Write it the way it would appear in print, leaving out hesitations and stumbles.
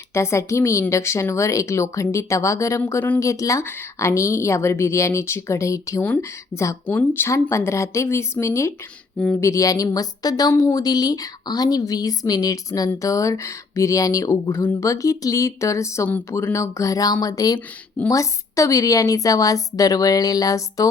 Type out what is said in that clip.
त्यासाठी मी इंडक्शनवर एक लोखंडी तवा गरम करून घेतला आणि यावर बिर्याणीची कढई ठेवून झाकून छान 15 ते 20 मिनिट बिर्याणी मस्त दम होऊ दिली आणि 20 मिनिट्सनंतर बिर्याणी उघडून बघितली तर संपूर्ण घरामध्ये मस्त बिर्याणीचा वास दरवळलेला असतो.